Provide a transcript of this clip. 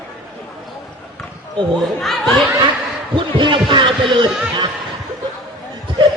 โอ้โหเตะนะคุณแพรวพราวไปเลยค่ะ